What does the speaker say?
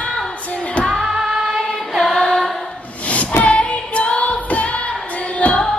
Mountain high enough, ain't no valley low.